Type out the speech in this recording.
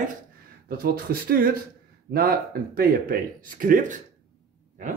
Dat wordt gestuurd naar een PHP script. Ja.